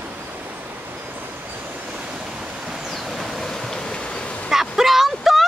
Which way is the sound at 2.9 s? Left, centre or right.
Centre.